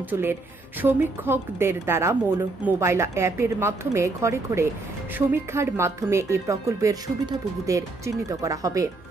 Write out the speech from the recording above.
অঞ্চলের সমীক্ষকদের দ্বারা মোবাইল অ্যাপের মাধ্যমে ঘরে ঘরে সমীক্ষার মাধ্যমে এই প্রকল্পের সুবিধাভোগীদের চিহ্নিত করা হবে।